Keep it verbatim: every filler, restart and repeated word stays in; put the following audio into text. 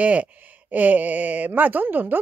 えー、まあ、どんどんどん